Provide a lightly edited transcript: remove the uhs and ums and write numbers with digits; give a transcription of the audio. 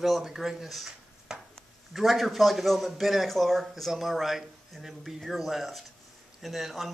Development greatness. Director of Product Development Ben Ecklar is on my right, and it will be your left. And then on